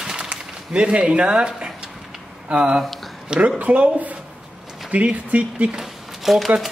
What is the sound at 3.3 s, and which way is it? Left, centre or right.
Speech, right.